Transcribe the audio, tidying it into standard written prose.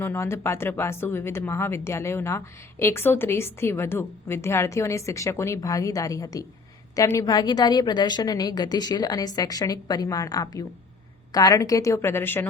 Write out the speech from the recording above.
નોંધપાત્ર પાસું વિવિધ મહાવિદ્યાલયોના 130થી વધુ વિદ્યાર્થીઓ અને શિક્ષકોની ભાગીદારી હતી. તેમની ભાગીદારીએ પ્રદર્શનને ગતિશીલ અને શૈક્ષણિક પરિમાણ આપ્યું, કારણ કે તેઓ પ્રદર્શનો.